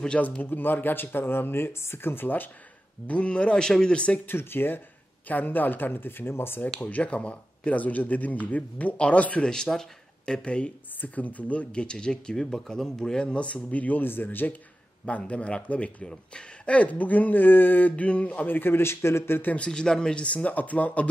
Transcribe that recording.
Yapacağız. Bunlar gerçekten önemli sıkıntılar. Bunları aşabilirsek Türkiye kendi alternatifini masaya koyacak ama biraz önce dediğim gibi bu ara süreçler epey sıkıntılı geçecek gibi. Bakalım buraya nasıl bir yol izlenecek? Ben de merakla bekliyorum. Evet, bugün dün Amerika Birleşik Devletleri Temsilciler Meclisi'nde atılan adım